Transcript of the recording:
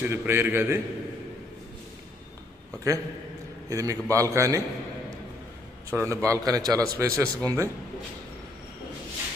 ఇది ప్రేయర్ గది. ఓకే, ఇది మీకు బాల్కనీ చూడండి. బాల్కనీ చాలా స్పేసెస్గా ఉంది.